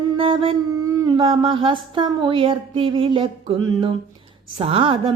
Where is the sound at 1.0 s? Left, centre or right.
Right.